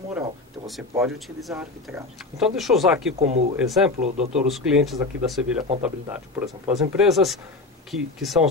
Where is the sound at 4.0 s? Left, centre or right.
Right.